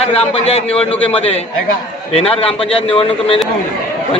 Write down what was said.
ग्रामपंचायत निवडणुकीमध्ये, भेनाड ग्रामपंचायत निवडणुकीमध्ये.